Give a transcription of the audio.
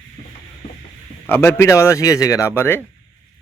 আব্বাই পিঠা বাজা শিখেছে কেন আব্বারে?